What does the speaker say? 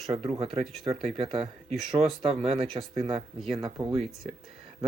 Друга, третя, четверта і п'ята і шоста в мене частина є на полиці.